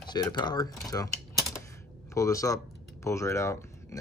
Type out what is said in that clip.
SATA power. So pull this up, pulls right out.